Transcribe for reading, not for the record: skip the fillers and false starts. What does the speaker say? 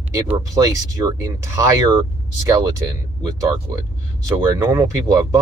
It replaced your entire skeleton with Darkwood. So where normal people have